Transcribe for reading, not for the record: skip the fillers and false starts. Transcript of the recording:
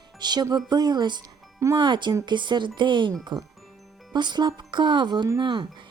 Щоб билось матінки серденько, бо слабка вона.